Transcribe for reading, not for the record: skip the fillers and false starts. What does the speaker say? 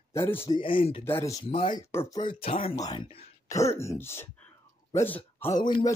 That is the end. That is my preferred timeline. Curtains. Halloween.